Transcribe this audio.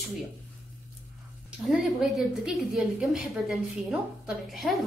شوية. هنا اللي بغى يدير الدقيق ديال القمح بدل الفينو بطبيعة الحال.